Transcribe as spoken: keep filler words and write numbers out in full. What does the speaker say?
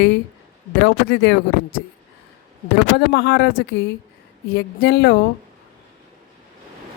ద్రౌపదీదేవి గురించి. ద్రుపద మహారాజుకి యజ్ఞంలో.